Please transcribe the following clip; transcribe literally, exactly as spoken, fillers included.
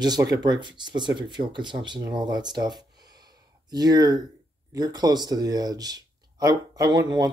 Just look at brake specific fuel consumption and all that stuff. You're, you're close to the edge. I, I wouldn't want